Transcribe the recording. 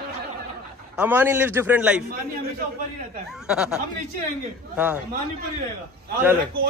Ambani lives different life. Ambani हमेशा ऊपर ही रहता है, हम नीचे रहेंगे। हाँ। अंबानी ऊपर ही रहेगा। चलो।